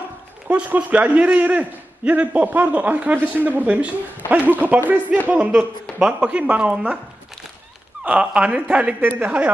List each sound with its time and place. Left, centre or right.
0.5 s a man's voice: centre
5.6 s speech: centre
8.0 s a man's voice: centre